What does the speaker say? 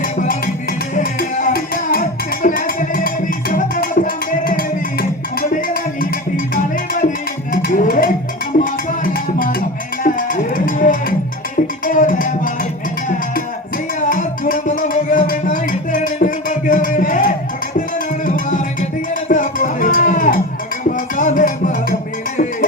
வாரி மேலே. செம்பல சிலை எழுதி, செவத்த மச்சான் பேர் எழுதி, அம்பளையதாலி கட்டி வாழைவது என்ன? அம்மா சால மாலை மேல, மதுரைக்கு போற வாரி மேல. செய்யார் தூரத்துல போக வேணாம், எட்ட நின்னு பார்க்க வேணாம். பக்கத்துல நானும் வாரேன், கட்டி கிடச்சா போது. பக்கமா சாலே மாலை மேலே.